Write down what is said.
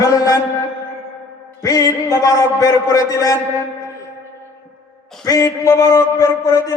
ফেললেন, পিঠ মোবারক বের করে দিলেন, পিঠ মোবারক বের করে দিলেন।